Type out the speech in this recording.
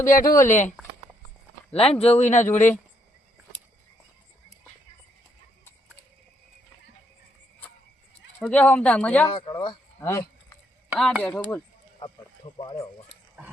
બેઠો લે, લાઈન જોવું એના જોડે. હું કે હોમતા મજા? કડવા. હા, બેઠો, બોલ. આ પઠ્ઠો પાડ્યો હવે.